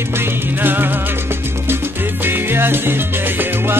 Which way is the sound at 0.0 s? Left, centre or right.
Right.